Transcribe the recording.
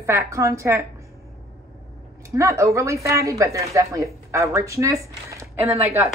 Fat content. Not overly fatty, but there's definitely a richness. And then I got